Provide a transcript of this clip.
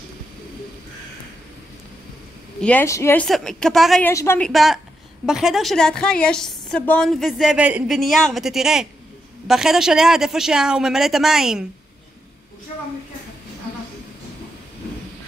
יש, כפרה, יש בחדר שלידך יש סבון וזה ונייר, ואתה תראה. בחדר שליד, איפה שהוא ממלא את המים.